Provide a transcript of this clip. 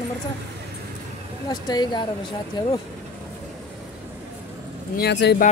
पर्छ। लास्टै गाह्रो भयो साथीहरू। यहाँ चाहिँ।